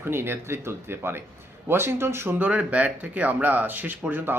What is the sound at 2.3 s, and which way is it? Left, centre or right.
A man's voice, right.